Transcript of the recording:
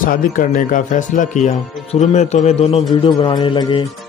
शादी करने का फैसला किया। शुरू में तो वे दोनों वीडियो बनाने लगे।